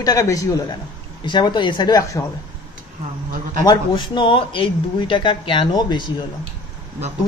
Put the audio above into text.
টাকা বেশি হলো কেন? হিসাবে তো এ সাইডেও 100 হবে। আমার প্রশ্ন, এই 2 টাকা কেন বেশি হলো?